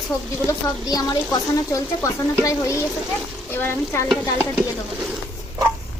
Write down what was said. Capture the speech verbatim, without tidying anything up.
সবজিগুলো সব দিয়ে আমার এই কষানো চলছে, কষানো প্রায় হয়েই এসেছে। এবার আমি চালটা ডালটা দিয়ে দেবো।